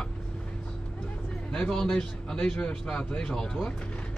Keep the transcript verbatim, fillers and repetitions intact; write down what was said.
Nee, wel aan deze, aan deze straat, deze halte hoor.